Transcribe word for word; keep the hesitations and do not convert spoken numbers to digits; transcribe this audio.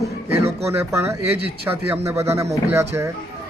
એ લોકોને પણ એ જ ઈચ્છાથી અમને બધાને મોકલ્યા છે.